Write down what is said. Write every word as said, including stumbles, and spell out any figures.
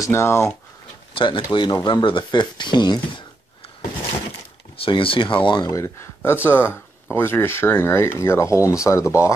It's now technically November the fifteenth, so you can see how long I waited. That's uh, always reassuring, right? You got a hole in the side of the box.